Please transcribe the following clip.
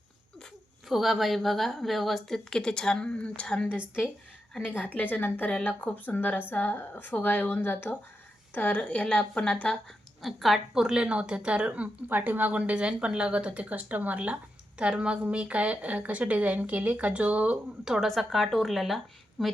फुगाबाई बघा व्यवस्थित किती छान छान दिसते आणि घातल्याच्या नंतर याला खूप सुंदर असा फुगा येऊन जातो. तर याला आपण आता काठ पुरले नव्हते, तर पाठीमागून डिझाईन पण लागत होते कस्टमरला. तर मग मी काय कशी डिझाईन केली का, जो थोडासा काठ उरलेला मी.